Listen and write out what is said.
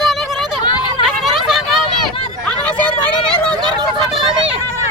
आम्हाला शेतभाडे नाही, रोजगार करून खातो आम्ही.